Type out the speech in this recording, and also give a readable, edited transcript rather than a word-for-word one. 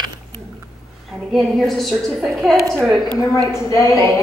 And again, here's a certificate to commemorate today.